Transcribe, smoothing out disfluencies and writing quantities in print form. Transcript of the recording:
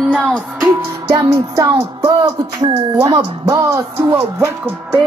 I don't speak, that means I don't fuck with you. I'm a boss, you a worker, bitch.